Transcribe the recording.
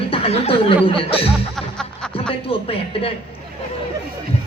น้ำตาลน้ำเติมเลยมึงเนี่ย ทำเป็นถั่วแปบไปได้